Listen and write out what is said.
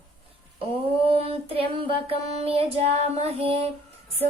ಓಂ ತ್ರ್ಯಂಬಕಂ ಯಜಾಮಹೇ.